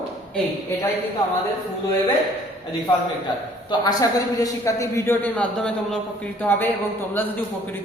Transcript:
8। এটাই কিন্তু আমাদের ফুল ওয়েভের রিপল ফ্যাক্টর। তো আশা করি প্রিয় শিক্ষার্থী, ভিডিওটির মাধ্যমে তোমরা উপকৃত হবে এবং তোমরা যদি উপকৃত